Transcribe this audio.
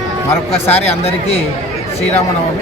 మరొక్కసారి అందరికీ శ్రీరామనవమి.